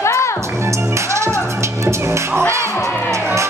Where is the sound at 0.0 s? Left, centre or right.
Left.